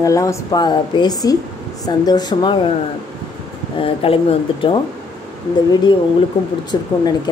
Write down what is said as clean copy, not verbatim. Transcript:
நாங்கள்லாம் பேசி சந்தோஷமாக கிளம்பி வந்துட்டோம். இந்த வீடியோ உங்களுக்கும் பிடிச்சிருக்கும்னு நினைக்கிறேன்.